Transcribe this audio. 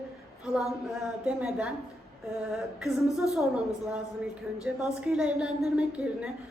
Falan demeden kızımıza sormamız lazım ilk önce. Baskıyla evlendirmek yerine.